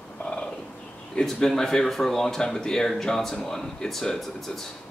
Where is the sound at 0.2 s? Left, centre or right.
Left.